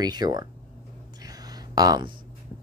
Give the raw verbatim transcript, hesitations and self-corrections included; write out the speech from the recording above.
Sure. Um,